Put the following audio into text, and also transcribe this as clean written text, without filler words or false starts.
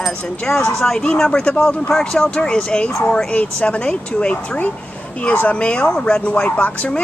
And Jazz's ID number at the Baldwin Park Shelter is A4878283. He is a male, red and white boxer mix.